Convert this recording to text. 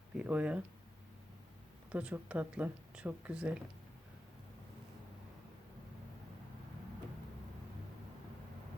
Bir oya. Bu da çok tatlı, çok güzel.